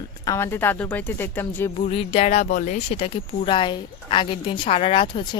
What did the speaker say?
আমাদের দাদুর বাড়িতে দেখতাম যে বুড়ির ডেরা বলে, সেটাকে পুরায় আগের দিন সারা রাত হচ্ছে।